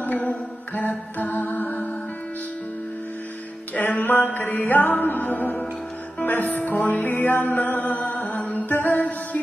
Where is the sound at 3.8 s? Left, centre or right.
Left.